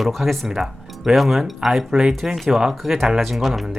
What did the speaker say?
하겠습니다. 외형은 iPlay 20와 크게 달라진 건 없는데요.